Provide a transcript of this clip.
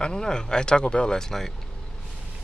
I don't know. I had Taco Bell last night.